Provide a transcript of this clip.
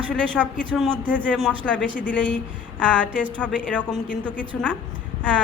আসলে সব কিছুর মধ্যে যে মশলা বেশি দিলেই টেস্ট হবে এরকম কিন্তু কিছু না।